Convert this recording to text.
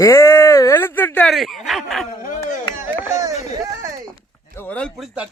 ஏ வெளுத்துட்டாரு. ஒரு ஆள் பிடிச்சி.